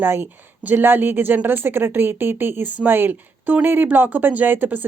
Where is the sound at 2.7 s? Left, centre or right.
Right.